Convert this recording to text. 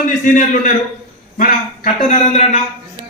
మంది సీనియర్లు ఉన్నారు. మన కట్ట నరేంద్ర అన్న,